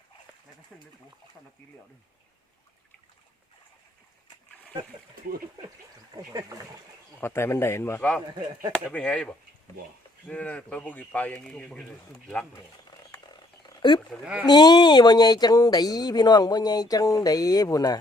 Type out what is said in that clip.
แล้วก็ซึ่งได้ปูสั่นตีเหลียวด้วย พอแต่มันได้เห็นบ่ เราจะไปแห่อยู่บ่ บ่ นี่ไปบุกี้ปลาอย่างงี้ลัก อึ๊บนี่บ่ใหญ่จังไดพี่น้องบ่ใหญ่จังไดพุ่นน่ะ